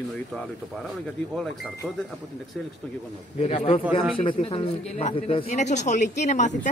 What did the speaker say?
Ή το άλλο ή το παράλληλο, γιατί όλα εξαρτώνται από την εξέλιξη των γεγονότων. Διαπιστώθηκε αν συμμετείχαν μαθητές. Είναι εξωσχολικοί, είναι μαθητές.